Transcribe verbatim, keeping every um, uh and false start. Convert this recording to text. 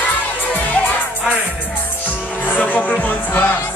Alright. So a couple months back.